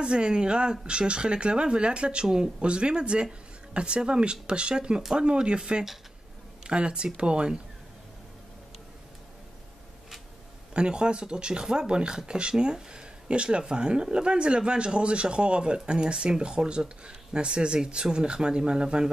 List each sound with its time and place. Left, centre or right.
0.0 s speech: centre
2.2 s speech: centre
10.7 s speech: centre